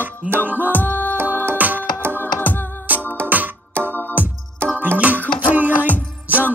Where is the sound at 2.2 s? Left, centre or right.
Left.